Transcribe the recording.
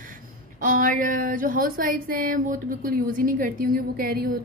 और जो house wives हैं वो तो बिल्कुल यूज़ ही नहीं करती होंगी, वो कह रही हो।